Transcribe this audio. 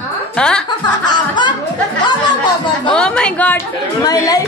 Oh my God, my life.